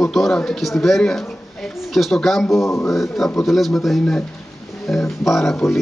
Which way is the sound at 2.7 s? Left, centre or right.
Left.